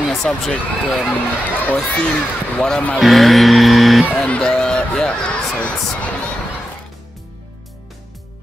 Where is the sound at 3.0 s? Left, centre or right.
Centre.